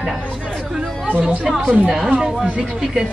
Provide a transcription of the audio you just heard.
Place. Pendant cette promenade, des explications.